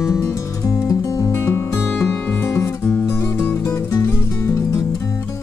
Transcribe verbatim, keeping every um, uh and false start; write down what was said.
(no speech)